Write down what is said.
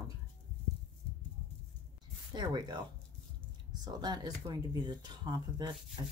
There we go. So that is going to be the top of it. I